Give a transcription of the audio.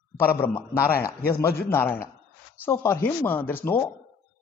Parabrahma, Narayana. He has merged with Narayana. So for him, there is no